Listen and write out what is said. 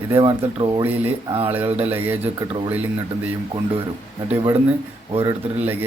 ഇതേമാതിരത്തെ ട്രോളിയിൽ ആ ആളുകളുടെ ലഗേജൊക്കെ ട്രോളിയിൽ ഇങ്ങോട്ട് എന്ത് ചെയ്യും, കൊണ്ടുവരും. എന്നിട്ട് ഇവിടുന്ന് ഓരോരുത്തരുടെ ലഗേജ്.